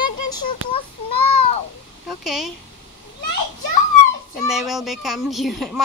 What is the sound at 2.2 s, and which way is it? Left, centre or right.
Speech, centre.